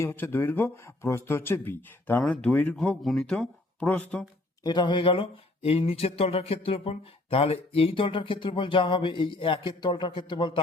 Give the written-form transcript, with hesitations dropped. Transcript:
হচ্ছে দৈর্ঘ্য, প্রস্থ হচ্ছে বি, তার মানে দৈর্ঘ্য গুণিত প্রস্থ। এটা হয়ে গেল এই নিচের তলটার ক্ষেত্রফল। তাহলে এই তলটার ক্ষেত্রফল যা হবে, এই একের তলটার ক্ষেত্রফল তা।